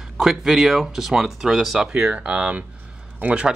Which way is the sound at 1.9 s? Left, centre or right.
Right.